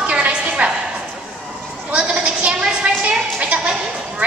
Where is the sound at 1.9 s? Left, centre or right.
Right.